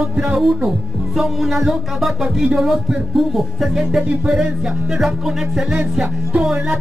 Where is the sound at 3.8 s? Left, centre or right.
Centre.